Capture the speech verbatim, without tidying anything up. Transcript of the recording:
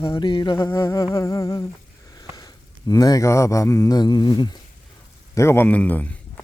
내가 밟는 내가 밟는 눈.